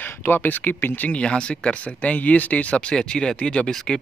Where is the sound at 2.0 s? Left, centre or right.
Left.